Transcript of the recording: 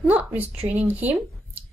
Not restraining him.